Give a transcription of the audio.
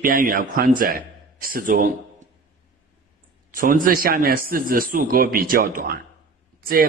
边缘宽窄适中。虫子下面柿子树根比较短，这。